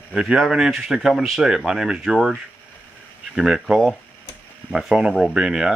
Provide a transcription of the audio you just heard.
If you have any interest in coming to see it, my name is George. Just give me a call. My phone number will be in the